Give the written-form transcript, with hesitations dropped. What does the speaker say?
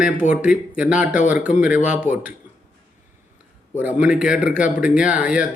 போற்றி, எந்நாட்டவர்க்கும் இறைவா போற்றி. ஒரு அம்மனி கேட்டிருக்கா அப்படிங்க, ஐயா.